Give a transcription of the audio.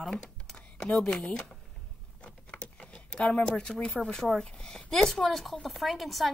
No biggie. Gotta remember it's a refurbished Roric. This one is called the Frankenstein.